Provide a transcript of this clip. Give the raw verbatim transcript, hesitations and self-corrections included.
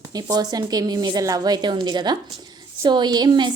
మీ పర్సన్కి మీ మీద లవ్ అయితే ఉంది కదా. సో ఏం.